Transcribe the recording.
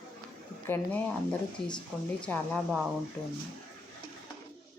ఇక్కడనే అందరూ తీసుకోండి, చాలా బాగుంటుంది.